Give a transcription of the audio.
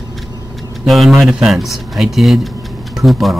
Though in my defense, I did poop on